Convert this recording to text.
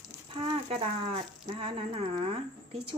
ผ้ากระดาษนะคะหนาๆทิชชู